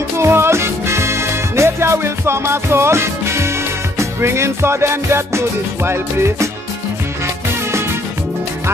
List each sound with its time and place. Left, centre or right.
0.2 s music: right